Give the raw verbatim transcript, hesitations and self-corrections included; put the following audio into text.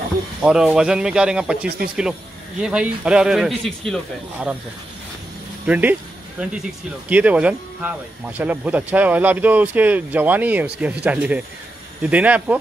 और वजन में क्या रहेगा, पच्चीस तीस किलो? ये भाई अरे, अरे, अरे। Twenty six kilo पे है। आराम से। Twenty? Twenty six kilo. किए थे वजन? हाँ भाई। माशाल्लाह, बहुत अच्छा है। मतलब अभी तो उसके जवानी है उसकी, अभी चालू है। ये देना है आपको?